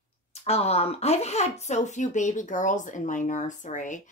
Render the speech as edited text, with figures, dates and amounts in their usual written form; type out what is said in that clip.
I've had so few baby girls in my nursery.